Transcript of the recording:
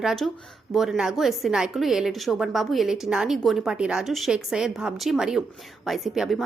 రాజు, బోరనాగు, SC నాయకులు ఏలేటి శోభన్ బాబు, ఏలేటి నాని, గోనిపాటి రాజు, షేక్ సయ్యద్ బాబ్జీ మరియు YCP అభిమానులు.